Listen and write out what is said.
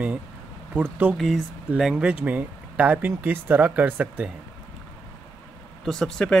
में Portuguese language में typing किस तरह कर सकते हैं। तो सबसे पहले।